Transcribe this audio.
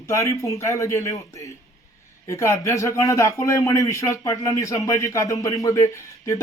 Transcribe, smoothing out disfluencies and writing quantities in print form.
तुतारी फुंकायला गेले होते. एका अभ्यासकानं दाखवलंय म्हणे विश्वास पाटलांनी संभाजी कादंबरीमध्ये ते.